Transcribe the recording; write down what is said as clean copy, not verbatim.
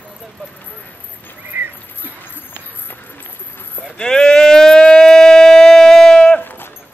Gardez.